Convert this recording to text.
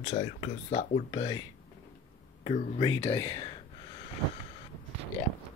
To, because that would be greedy. Yeah.